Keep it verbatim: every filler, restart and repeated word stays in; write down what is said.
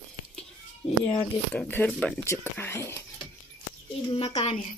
ये आगे का घर बन चुका है। ये मकान है।